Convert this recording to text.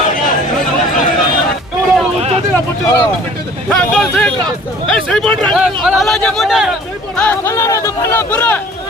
Balaji Munde, Kolar Dukanapura.